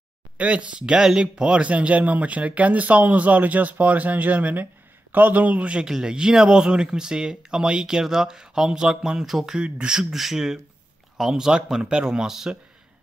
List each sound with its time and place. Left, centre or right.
0.4 s speech: right
1.7 s a man's voice: right
5.6 s speech: right
5.9 s speech: centre
9.6 s speech: right
10.1 s speech: centre